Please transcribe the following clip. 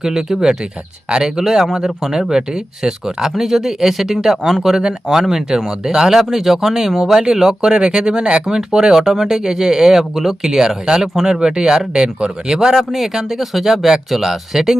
লুকিয়ে ব্যাটারি খাচ্ছে, আর এগুলোই আমাদের ফোনের ব্যাটারি শেষ করে। আপনি যদি এই সেটিংটা অন করে দেন 1 মিনিটের মধ্যে, তাহলে আপনি যখনই মোবাইলটি লক করে রেখে দেবেন 1 মিনিট পরে অটোমেটিক এই যে এই অ্যাপগুলো ক্লিয়ার হয়, তাহলে ফোনের ব্যাটারি আর ড্রেন করবে। এবার আপনি এখান থেকে সোজা ব্যাক চলে আসুন। সেটিং।